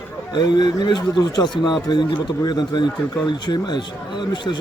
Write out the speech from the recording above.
Nie mieliśmy za dużo czasu na treningi, bo to był jeden trening tylko i dzisiaj mecz, ale myślę, że